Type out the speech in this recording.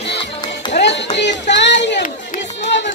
Расплетаем и снова.